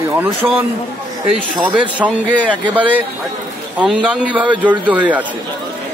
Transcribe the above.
অনশন এই সবের সঙ্গে একেবারে অঙ্গাঙ্গিভাবে জড়িত হয়ে আছে।